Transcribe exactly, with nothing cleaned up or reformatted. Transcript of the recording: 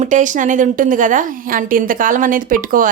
Limitation అనేది ఉంటుంది కదా, అంటే ఇంతకాలం అనేది పెట్టుకోవాలి.